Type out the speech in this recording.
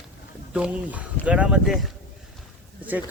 गडामध्ये असे.